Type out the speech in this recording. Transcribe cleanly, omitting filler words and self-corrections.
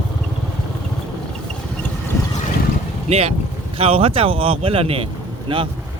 เนี่ย ข้าวเขาเจ้าออกเบิดแล้วเนี่ยเนาะ